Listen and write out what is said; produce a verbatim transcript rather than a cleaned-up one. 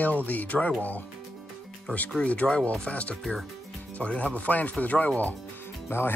The drywall, or screw the drywall fast up here. So I didn't have a flange for the drywall. Now I